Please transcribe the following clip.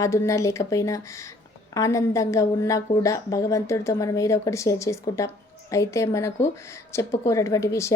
బాధున్నా లేకపోయినా, ఆనందంగా ఉన్నా కూడా భగవంతుడితో మనం ఏదో ఒకటి షేర్ చేసుకుంటాం. అయితే మనకు చెప్పుకోనటువంటి విషయం.